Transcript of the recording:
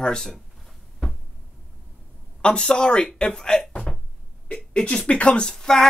Person. I'm sorry if it just becomes fact.